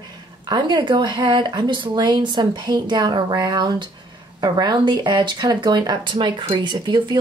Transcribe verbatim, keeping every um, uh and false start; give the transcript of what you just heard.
I'm gonna go ahead, I'm just laying some paint down around, around the edge, kind of going up to my crease. If you feel